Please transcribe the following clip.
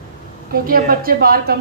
क्योंकि अब बच्चे बाहर कम।